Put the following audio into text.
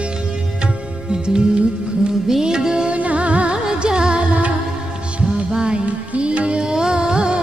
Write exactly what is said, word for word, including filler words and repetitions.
দুঃখ বেদনা জ্বালা সবাই কি।